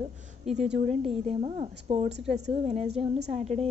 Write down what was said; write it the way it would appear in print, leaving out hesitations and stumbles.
ఇది చూడండి, ఇదేమో sports dress. Wednesday Saturday.